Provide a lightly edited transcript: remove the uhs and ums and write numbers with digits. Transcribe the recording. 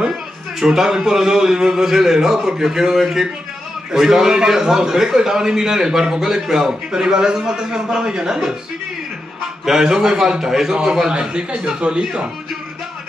Yo también por eso no he celebrado, porque yo quiero ver que. Ahorita van a mirar, no, espere que ahorita van a mirar el bar, póngale cuidado. Pero igual las dos faltas fueron para Millonarios. Ya, eso fue falta, eso fue falta. Ahí se cayó solito.